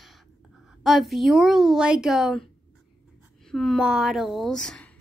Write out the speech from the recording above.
of your Lego models.